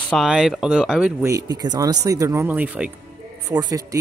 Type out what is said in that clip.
5, although I would wait because honestly, they're normally like $4.50.